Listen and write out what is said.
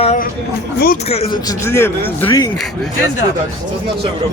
Wódka, czy nie, drink. Dzień dobry. Co znaczy?